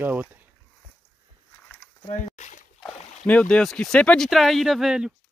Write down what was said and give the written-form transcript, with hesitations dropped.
Outra. Meu Deus, que cepa de traíra, velho.